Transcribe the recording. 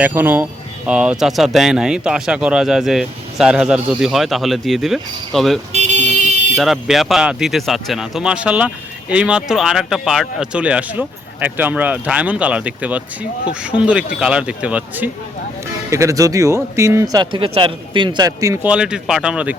এখনও চাচা দেয় নাই, তো আশা করা যায় যে 4000 যদি হয় তাহলে দিয়ে দিবে। তবে যারা ব্যাপার দিতে চাচ্ছে না। তো মার্শাল্লাহ এইমাত্র আর একটা পার্ট চলে আসলো। একটা আমরা ডায়মন্ড কালার দেখতে পাচ্ছি, খুব সুন্দর একটি কালার দেখতে পাচ্ছি। এখানে যদিও 3 4 থেকে 4 3 4 3 কোয়ালিটির পার্ট আমরা দেখতে।